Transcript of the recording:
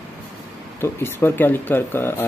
तो इस पर क्या लिख कर